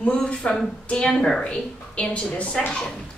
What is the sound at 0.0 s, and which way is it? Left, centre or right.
A woman's voice, left.